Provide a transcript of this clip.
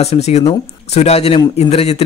ആശംസിക്കുന്നു. സുരാജിനും ഇന്ദ്രജിത്തിനും.